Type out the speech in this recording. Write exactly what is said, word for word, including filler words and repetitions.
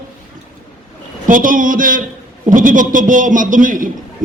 প্রথম আমাদের উপস্থিত বক্তব্য মাধ্যমিক।